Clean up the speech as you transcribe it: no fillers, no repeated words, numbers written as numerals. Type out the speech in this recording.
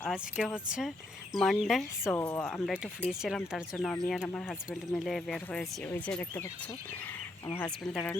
আজকে হচ্ছে Monday, so আমরা একটু ফ্রি ছিলাম, তার জন্য আমি আর আমার হাজব্যান্ড মিলে বের হয়েছি। ওই যে দেখতে পাচ্ছ আমার হাজব্যান্ড দাঁড়ানো।